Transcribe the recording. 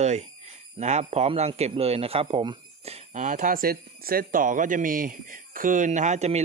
เลย นะครับพร้อมรังเก็บเลยนะครับผม ถ้าเซตต่อก็จะมีคืนนะฮะจะมี